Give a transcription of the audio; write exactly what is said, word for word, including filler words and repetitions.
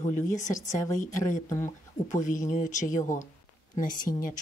Регулює серцевий ритм, уповільнюючи його. Насіння.